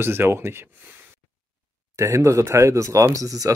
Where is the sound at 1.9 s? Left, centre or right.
Right.